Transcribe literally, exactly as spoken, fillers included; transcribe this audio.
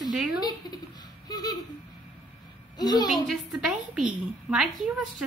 To do. It'll be just a baby, like you was just.